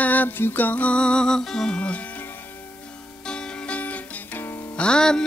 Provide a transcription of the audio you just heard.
Have you gone? I